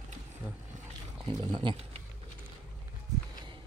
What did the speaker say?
Rồi, ổn định hết nha.